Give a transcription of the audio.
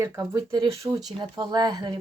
Будьте рішучі, наполегливі.